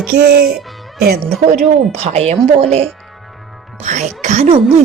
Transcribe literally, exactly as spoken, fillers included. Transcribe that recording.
എനിക്ക് എന്തോ ഒരു ഭയം പോലെ. ഭയക്കാനൊന്നും.